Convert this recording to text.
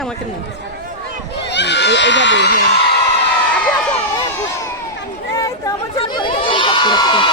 আমাকে না, এইভাবে, হ্যাঁ।